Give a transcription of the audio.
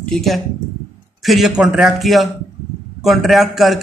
ठीक है। फिर ये कॉन्ट्रैक्ट किया, कॉन्ट्रैक्ट कर।